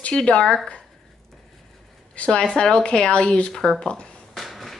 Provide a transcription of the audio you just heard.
Too dark. So I thought, okay, I'll use purple.